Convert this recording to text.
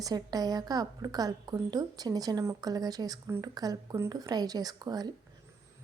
Set అయ్యాక అప్పుడు కలుపుకుంటూ చిన్న చిన్న ముక్కలుగా చేసుకుంటూ కలుపుకుంటూ ఫ్రై చేసుకోవాలి.